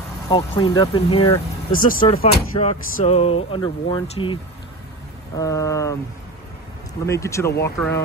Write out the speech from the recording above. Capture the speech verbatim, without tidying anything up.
All cleaned up in here. This is a certified truck, so under warranty. Um, let me get you the walk around.